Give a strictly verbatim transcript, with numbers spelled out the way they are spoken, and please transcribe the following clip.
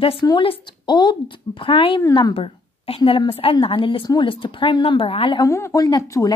The smallest odd prime number. إحنا لما سألنا عن ال smallest prime number على العموم قلنا اتنين.